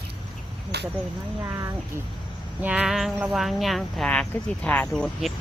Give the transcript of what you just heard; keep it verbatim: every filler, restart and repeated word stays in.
นี่ก็ได้มาย่างอีก ย่างระหว่างย่างถาคือสิถาโดนเห็ด